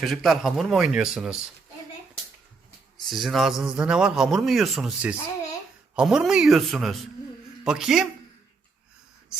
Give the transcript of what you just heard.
Çocuklar hamur mu oynuyorsunuz? Evet. Sizin ağzınızda ne var? Hamur mu yiyorsunuz siz? Evet. Hamur mu yiyorsunuz? Bakayım.